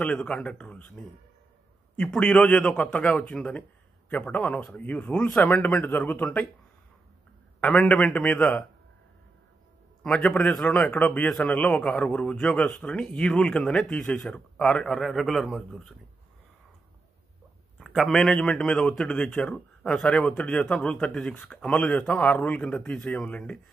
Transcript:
లేదు కాండక్ట్ రూల్స్ని. ఇప్పుడు ఈరోజు ఏదో కొత్తగా వచ్చిందని చెప్పడం అనవసరం. ఈ రూల్స్ అమెండ్మెంట్ జరుగుతుంటాయి. అమెండ్మెంట్ మీద మధ్యప్రదేశ్లోనో ఎక్కడో బిఎస్ఎన్ఎల్లో ఒక 6 ఉద్యోగస్తులని ఈ రూల్ కిందనే తీసేశారు, రెగ్యులర్ మజ్దూర్స్ని. మేనేజ్మెంట్ మీద ఒత్తిడి తెచ్చారు. సరే ఒత్తిడి చేస్తాం, రూల్ 36 అమలు చేస్తాం, ఆ రూల్ కింద తీసేయములేండి.